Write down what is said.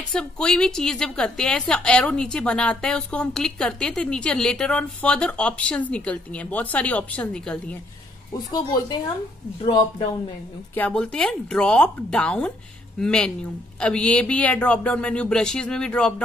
सब कोई भी चीज जब करते हैं, ऐसा एरो नीचे बना आता है, उसको हम क्लिक करते हैं तो नीचे later on further options निकलती हैं, बहुत सारी ऑप्शंस निकलती हैं, उसको बोलते हैं हम drop down menu. क्या बोलते हैं? Drop down menu. अब ये भी है drop down menu, brushes में भी ड्रॉप।